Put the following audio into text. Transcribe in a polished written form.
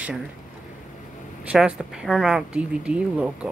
Which has the Paramount DVD logo.